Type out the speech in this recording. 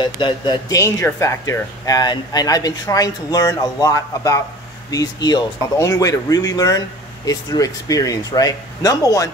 The danger factor, and I've been trying to learn a lot about these eels. Now, the only way to really learn is through experience, right? Number one.